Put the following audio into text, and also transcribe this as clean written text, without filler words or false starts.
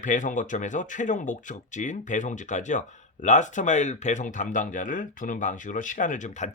배송 거점에서 최종 목적지인 배송지까지요. 라스트 마일 배송 담당자를 두는 방식으로 시간을 좀